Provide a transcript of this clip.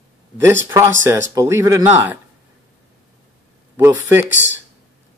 This process, believe it or not, will fix